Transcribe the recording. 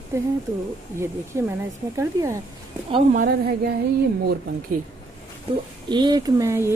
हैं। तो ये देखिए मैंने इसमें कर दिया है। अब हमारा रह गया है ये मोर पंखी। तो एक मैं ये